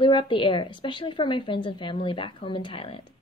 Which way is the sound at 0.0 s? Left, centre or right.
Centre.